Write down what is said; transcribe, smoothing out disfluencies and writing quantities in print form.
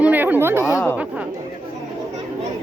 মনে হয় এখন বন্ধ করবো কথা।